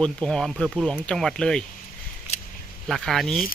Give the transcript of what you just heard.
บลภูหออำเภอภูหลวงจังหวัดเลย ราคานี้